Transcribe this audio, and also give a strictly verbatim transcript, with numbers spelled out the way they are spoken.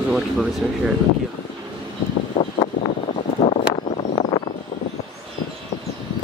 Zoom aqui pra ver se eu enxergo aqui, ó.